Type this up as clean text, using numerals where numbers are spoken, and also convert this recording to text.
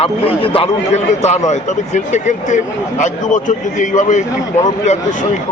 আপনি যে দারুণ খেলবে তা নয়, তবে খেলতে খেলতে 1-2 বছর যদি এইভাবে একটি বড় প্লেয়ারদের সঙ্গে।